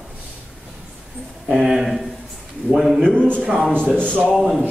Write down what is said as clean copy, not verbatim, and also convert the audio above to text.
And when news comes that Saul and